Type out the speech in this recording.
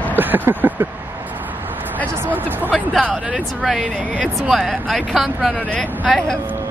I just want to point out that it's raining, it's wet, I can't run on it. I have